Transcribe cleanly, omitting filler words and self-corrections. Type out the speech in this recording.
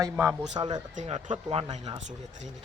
မှာမိုဆာလက်အသင်းကထွက်သွားနိုင်လားဆိုတဲ့သတင်းတွေ။